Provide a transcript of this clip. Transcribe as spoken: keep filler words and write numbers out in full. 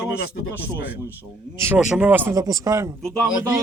Ми вас не только что допускаємо. Слышал. Ну, Що, що ми вас не допускаємо? Туда мы.